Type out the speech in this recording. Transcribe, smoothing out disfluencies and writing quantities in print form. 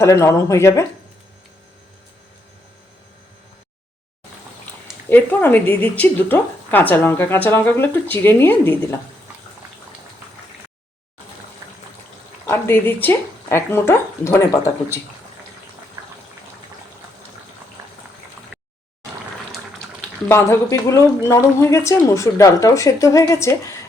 তাহলে নরম হয়ে যাবে। এরপর আমি দিয়ে দিচ্ছি দুটো কাঁচা লঙ্কা। কাঁচা লঙ্কাগুলো একটু চিড়ে নিয়ে দিয়ে দিলাম। আর দিয়ে দিচ্ছি এক মুঠো ধনে পাতা কুচি। বাঁধাকপিগুলো নরম হয়ে গেছে, মুসুর ডালটাও সেদ্ধ হয়ে গেছে।